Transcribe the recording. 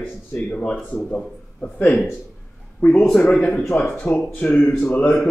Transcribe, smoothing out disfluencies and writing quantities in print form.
And seeing the right sort of things. We've also very definitely tried to talk to some of the local